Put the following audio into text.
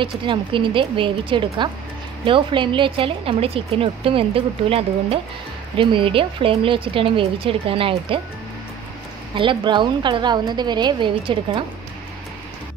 വെച്ചിട്ട് നമുക്കിനിത് വേവിച്ചെടുക്കാം. ലോ ഫ്ലെയിമിൽ വെച്ചാൽ നമ്മുടെ ചിക്കൻ ഒട്ടും വെന്ത് കിട്ടൂല. അതുകൊണ്ട് ഒരു മീഡിയം ഫ്ലെയിമിൽ വെച്ചിട്ടാണ് വേവിച്ചെടുക്കാനായിട്ട്. നല്ല ബ്രൗൺ കളറാവുന്നത് വരെ വേവിച്ചെടുക്കണം.